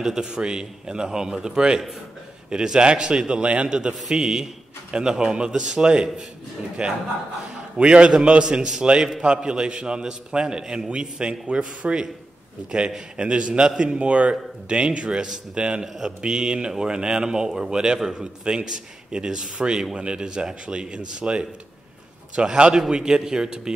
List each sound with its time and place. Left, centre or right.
0.0 s a man's voice: centre
13.2 s a man's voice: right